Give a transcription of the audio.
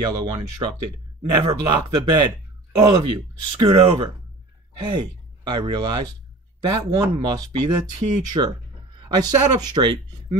Yellow one instructed. Never block the bed. All of you, scoot over. Hey, I realized, that one must be the teacher. I sat up straight.